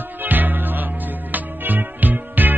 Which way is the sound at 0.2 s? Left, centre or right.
Right.